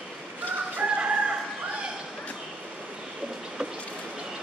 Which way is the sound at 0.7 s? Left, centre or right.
Right.